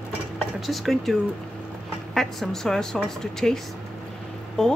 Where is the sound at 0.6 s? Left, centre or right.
Centre.